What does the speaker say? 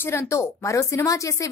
చరణ్తో మరో సినిమా చేసే.